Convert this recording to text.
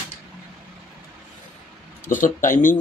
दोस्तों टाइमिंग।